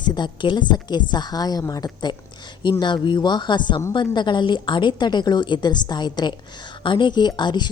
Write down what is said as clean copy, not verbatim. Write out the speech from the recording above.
ಕೆಲಸಕ್ಕೆ ಸಹಾಯ ಮಾಡುತ್ತೆ. ಇನ್ನು ವಿವಾಹ ಸಂಬಂಧಗಳಲ್ಲಿ ಅಡೆತಡೆಗಳು ಎದುರಿಸ್ತಾ ಇದ್ದರೆ ಹಣೆಗೆ ಅರಿಶಿನ.